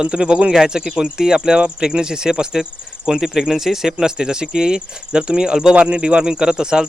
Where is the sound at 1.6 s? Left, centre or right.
Right.